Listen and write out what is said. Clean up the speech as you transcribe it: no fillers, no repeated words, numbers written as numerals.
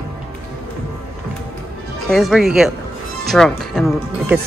Okay, this is where you get drunk and it gets